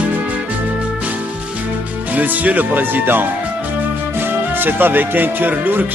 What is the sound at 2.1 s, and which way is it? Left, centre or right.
Speech, right.